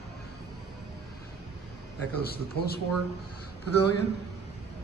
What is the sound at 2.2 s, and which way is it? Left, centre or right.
Speech, left.